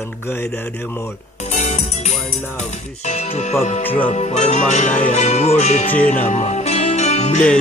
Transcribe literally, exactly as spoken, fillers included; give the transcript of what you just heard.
And guide them all. One love, this is Tupac track, why man lion, roll the trainer, man. Blaze.